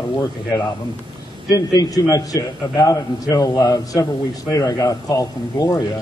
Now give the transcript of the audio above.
Of work ahead of them. Didn't think too much about it until several weeks later I got a call from Gloria.